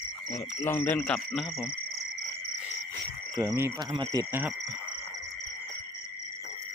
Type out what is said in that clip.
เดี๋ยวลองเดินกลับนะครับผม เผื่อมีปลามาติดนะครับ